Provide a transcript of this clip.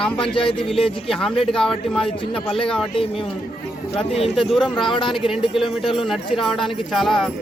గ్రామ పంచాయతీ విలేజ్కి హామ్లెట్ కాబట్టి, మాది చిన్న పల్లె కాబట్టి మేము ప్రతి ఇంత దూరం రావడానికి 2 కిలోమీటర్లు నడిచి రావడానికి చాలా